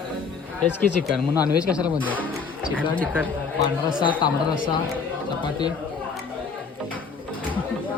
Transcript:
हेच की चिकन, मग नॉनव्हेज कशाला म्हणतो? चिकन. चिकन. पांढरा रस्सा, तांबडा रस्सा, चपाती.